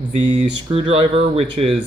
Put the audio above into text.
The screwdriver, which is